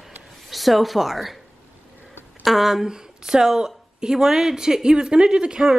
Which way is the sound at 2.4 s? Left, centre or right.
Centre.